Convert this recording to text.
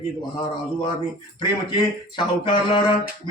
మహారాజు వారిని ప్రేమచే షావుకారులారా.